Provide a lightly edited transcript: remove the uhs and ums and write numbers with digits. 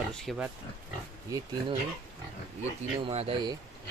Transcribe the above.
और उसके बाद ये तीनों है, ये तीनों मादा है।